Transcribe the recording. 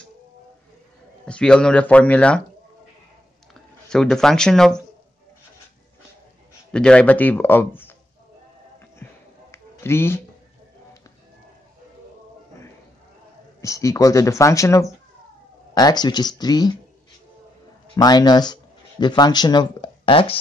As we all know the formula, so the function of the derivative of 3 is equal to the function of x, which is 3, minus the function of x.